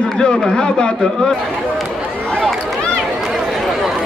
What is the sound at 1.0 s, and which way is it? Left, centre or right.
Speech, centre.